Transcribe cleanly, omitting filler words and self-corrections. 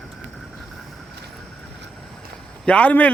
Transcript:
யாருமே.